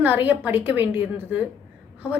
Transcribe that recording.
நிறைய படிக்க வேண்டியிருந்தது. அவர்.